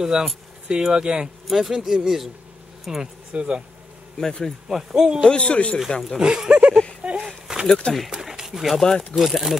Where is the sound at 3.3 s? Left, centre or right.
Right.